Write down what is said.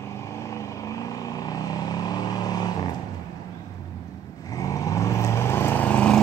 (no speech)